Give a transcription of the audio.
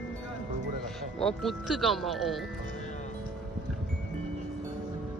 돌고래 같아. 와, 보트가 막, 어.